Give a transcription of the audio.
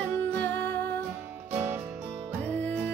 Love.